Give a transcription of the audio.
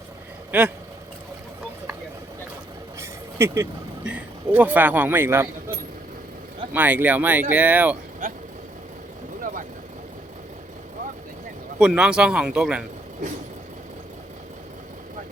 เอ้อ โอ้ ฟ้าฮ้องมาอีกแล้วครับ มาอีกแล้ว มาอีกแล้ว พุ้นหนองสองห้องตกนั่น